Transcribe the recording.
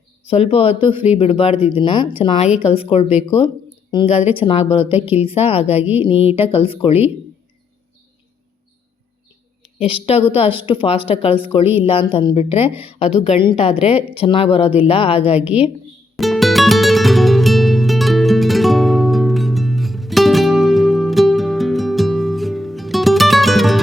ಸ್ವಲ್ಪ ಹೊತ್ತು ಫ್ರೀ ಬಿಡಬಾರ್ದು, ಇದನ್ನು ಚೆನ್ನಾಗಿ ಕಲಿಸ್ಕೊಳ್ಬೇಕು. ಹಂಗಾದರೆ ಚೆನ್ನಾಗಿ ಬರುತ್ತೆ ಕಿಲ್ಸ. ಹಾಗಾಗಿ ನೀಟಾಗಿ ಕಲಿಸ್ಕೊಳ್ಳಿ. ಎಷ್ಟಾಗುತ್ತೋ ಅಷ್ಟು ಫಾಸ್ಟಾಗಿ ಕಲಿಸ್ಕೊಳ್ಳಿ, ಇಲ್ಲ ಅಂತಂದ್ಬಿಟ್ರೆ ಅದು ಗಂಟಾದರೆ ಚೆನ್ನಾಗಿ ಬರೋದಿಲ್ಲ. ಹಾಗಾಗಿ.